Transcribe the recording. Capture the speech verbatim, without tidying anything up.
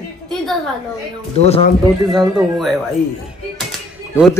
तीन तो साल हो गए। दो साल, दो तीन साल तो हो गए भाई, दो।